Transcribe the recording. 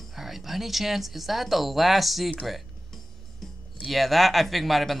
Alright, by any chance, is that the last secret? Yeah, that I think might have been